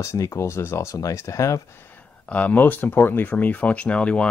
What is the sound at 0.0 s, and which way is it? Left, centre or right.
Speech, left.